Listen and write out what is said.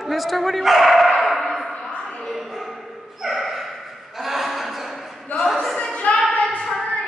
Mister? What do you want? Go to the jump and turn.